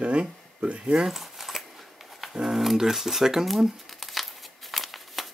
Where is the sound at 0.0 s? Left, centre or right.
Right.